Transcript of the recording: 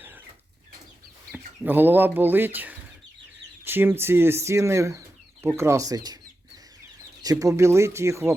Голова болить, чим ці стіни покрасить. Чи побілить їх.